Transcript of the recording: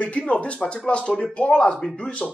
Beginning of this particular study, Paul has been doing some